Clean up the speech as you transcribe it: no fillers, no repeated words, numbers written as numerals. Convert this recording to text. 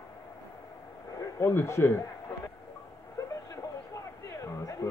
On the chair. Submission hold locked in. It's